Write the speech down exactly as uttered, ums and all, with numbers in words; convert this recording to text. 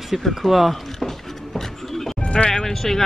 Super cool. All right, I'm gonna show you guys.